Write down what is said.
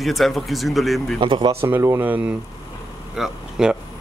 Ich jetzt einfach gesünder leben will. Einfach Wassermelonen. Ja. Ja.